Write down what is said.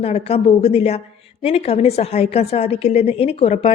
നടക്കാൻ പോകുന്നില്ല. നിനക്കവനെ സഹായിക്കാൻ സാധിക്കില്ലെന്ന് എനിക്കുറപ്പാണ്.